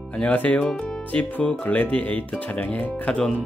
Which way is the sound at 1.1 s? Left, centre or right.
Left.